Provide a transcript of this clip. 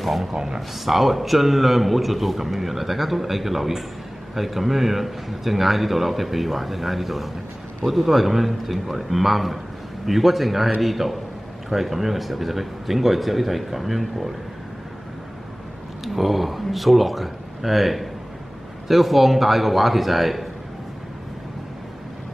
講講噶，手啊，盡量唔好做到咁樣樣啦。大家都要留意，係咁樣樣，隻眼喺呢度啦。OK，譬如話隻眼喺呢度啦，OK，好多都係咁樣整過嚟，唔啱嘅。如果隻眼喺呢度，佢係咁樣嘅時候，其實佢整過嚟之後，呢度係咁樣過嚟。哦，掃落嘅。係，即係個放大嘅話，其實係。